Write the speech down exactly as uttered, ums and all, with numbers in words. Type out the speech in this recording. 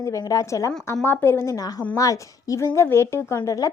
வந்து வெங்கடாச்சலம், அம்மா பேர் வந்து நாகம்மாள். இவங்க வேட்டுவ கவுண்டரில்.